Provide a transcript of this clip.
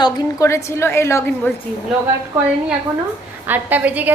Log in করেছিল, এই log in বলছি, লগ আউট করেনি এখনও। 8টা বেজে গেছে।